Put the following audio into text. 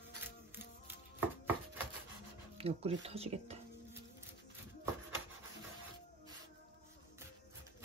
옆구리 터지겠다.